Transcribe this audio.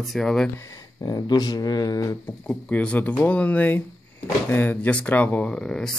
Але дуже покупкою задоволений. Яскраво.